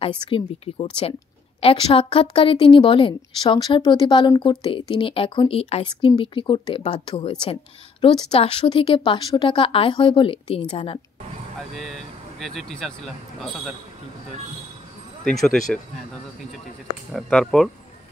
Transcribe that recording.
Ice cream বিক্রি করছেন। এক সাক্ষাৎকারে তিনি বলেন, সংসার প্রতিপালন করতে তিনি এখন এই আইসক্রিম বিক্রি করতে বাধ্য হয়েছেন। রোজ 400 থেকে 500 টাকা আয় হয় বলে তিনি জানান। আগে গ্র্যাজুয়েট টিচার ছিলাম, 10,000 323-এর। হ্যাঁ, 10,323-এর। তারপর?